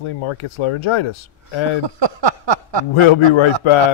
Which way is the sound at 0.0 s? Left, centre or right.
Left.